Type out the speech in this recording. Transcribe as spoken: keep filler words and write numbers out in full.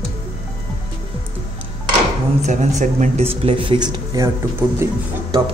One seven segment display fixed, we have to put the top.